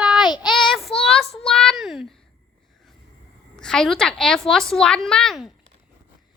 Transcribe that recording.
Air Force One ใครรู้จัก Air Force One มั่ง